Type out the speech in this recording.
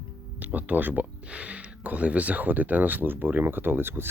Отож бо, коли ви заходите на службу в Римо-католицьку.